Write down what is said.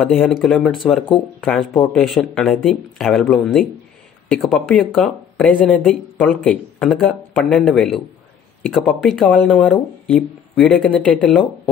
15 kilometres వరకు transportation అనేది available ఉంది. ఇక పప్పి యొక్క ప్రైస్ అనేది 12K అనగా 12,000. ఇక పప్పి కావాలన్న వారు ఈ వీడియో కింద టైటిల్లో.